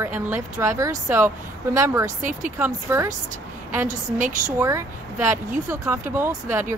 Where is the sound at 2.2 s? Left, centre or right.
Right.